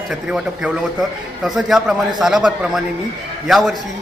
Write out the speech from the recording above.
छत्री वाटप ठेवलं होतं. तसंच याप्रमाणे सालाबादप्रमाणे मी यावर्षी.